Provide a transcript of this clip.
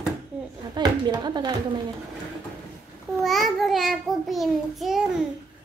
Ngapain? Bilang apa Kak Gemainya? Gua boleh aku pinjem.